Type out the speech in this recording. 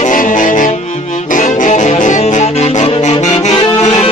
(no speech)